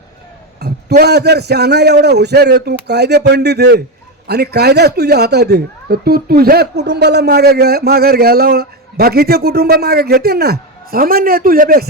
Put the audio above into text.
तो जर शाना एवढा हुशार आहे, तू कायदे पंडित आहे आणि कायदाच तुझ्या हातात आहे, तर तू तुझ्या कुटुंबाला माघार घ्यायला बाकीचे कुटुंब मागे घेते ना, सामान्य आहे तुझ्यापेक्षा.